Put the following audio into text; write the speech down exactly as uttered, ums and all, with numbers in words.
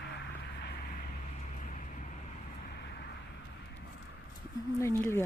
ในนี้เหลือ